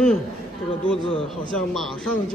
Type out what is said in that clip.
这个肚子好像马上就。